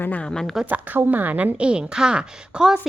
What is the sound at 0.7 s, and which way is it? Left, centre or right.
Speech, right.